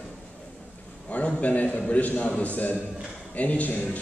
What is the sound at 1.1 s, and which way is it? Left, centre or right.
A man's voice, left.